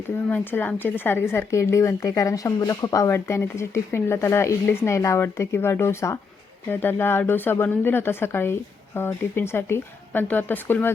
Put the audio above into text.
तुम्ही म्हणशाल आमच्या इथे सारखी सारखी इडली बनते, कारण शंभूला खूप आवडते आणि त्याच्या टिफिनला त्याला इडलीच न्यायला आवडते किंवा डोसा. तर त्याला डोसा बनवून दिला होता सकाळी टिफिनसाठी, पण तो आता स्कूलमध्ये.